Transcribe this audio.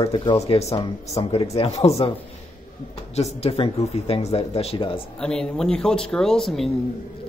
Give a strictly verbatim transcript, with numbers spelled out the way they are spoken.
The girls gave some, some good examples of just different goofy things that, that she does. I mean, when you coach girls, I mean,